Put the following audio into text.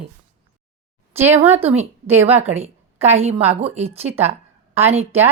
जेव्हा तुम्ही देवाकडे काही मागू इच्छिता आणि त्या